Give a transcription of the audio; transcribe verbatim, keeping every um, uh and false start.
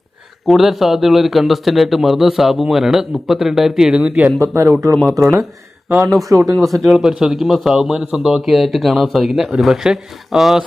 കൂടുതൽ സാധ്യതയുള്ള ഒരു കണ്ടസ്റ്റന്റായിട്ട് മാറുന്നത് സാബുമാനാണ്. മുപ്പത്തിരണ്ടായിരത്തി എഴുന്നൂറ്റി അൻപത്തിനാല് വോട്ടുകൾ മാത്രമാണ് അൺഒഫീഷ്യൽ വോട്ടിംഗ് റിസൾട്ടുകൾ പരിശോധിക്കുമ്പോൾ സാബുമോൻ സ്വന്തമാക്കിയതായിട്ട് കാണാൻ സാധിക്കുന്നത്. ഒരുപക്ഷെ.